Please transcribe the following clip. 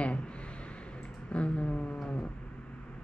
あの。